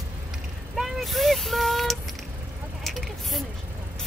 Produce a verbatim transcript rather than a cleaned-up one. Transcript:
Merry Christmas! Okay, I think it's finished.